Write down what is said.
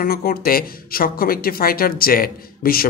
করতে সক্ষম একটি ফাইটার জেট। বিশ্ব।